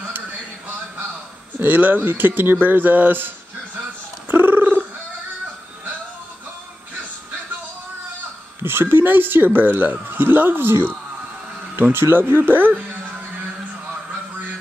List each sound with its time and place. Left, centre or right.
1.6 s speech: right
4.3 s a sound: right
8.6 s speech: right
11.8 s speech: right